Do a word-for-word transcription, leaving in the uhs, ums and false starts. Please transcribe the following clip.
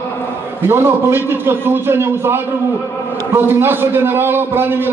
I ono političko suđenje u Zagrebu protiv našeg generala Branimira.